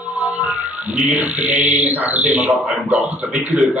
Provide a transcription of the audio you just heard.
Nicht drehen, ik had het immer op een dochter, ik leuk.